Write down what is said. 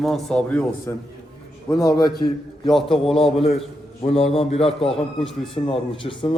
Sabri olsun. Bunlar belki yatık olabilir. Bunlardan birer takım kuş tutsunlar, uçursunlar.